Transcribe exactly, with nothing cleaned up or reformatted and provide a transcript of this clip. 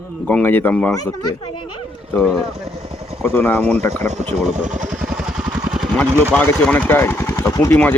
গঙ্গায় যেতাম মাছ ধরতে। তো কত না মনটা খারাপ করছে বলো তো। মাছগুলো পাওয়া গেছে অনেকটাই, সব পুঁটি মাছ।